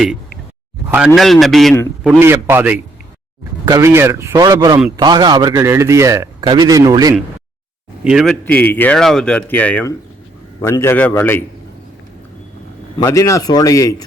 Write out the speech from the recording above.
அண்ணல் நபியின் புண்ணிய பாதை. கவிஞர் சோழபுரம் தாகா அவர்கள் எழுதிய கவிதை நூலின் 27வது அத்தியாயம், வஞ்சக வலை. மதினா சோலையை.